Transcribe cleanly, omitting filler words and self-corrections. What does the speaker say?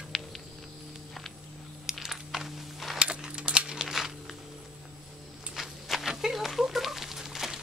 Okay, let's go, come on.